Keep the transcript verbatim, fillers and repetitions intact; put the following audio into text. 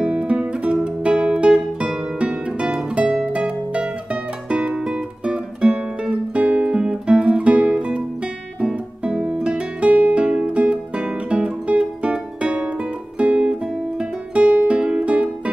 (no speech)